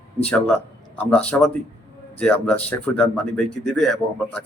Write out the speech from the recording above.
ইনশাল্লাহ আমরা আশাবাদী যে আমরা শেখ ফরিদ মানিক ভাইকে দেবে এবং আমরা তাকে।